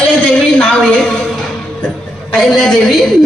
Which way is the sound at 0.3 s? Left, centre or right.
Centre.